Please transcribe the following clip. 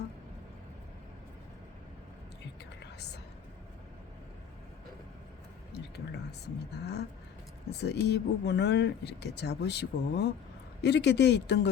이렇게 올라왔어요. 이렇게 올라왔습니다. 그래서 이 부분을 이렇게 잡으시고 이렇게 되어 있던.